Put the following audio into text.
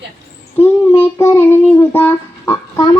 King maker enemy with a comma.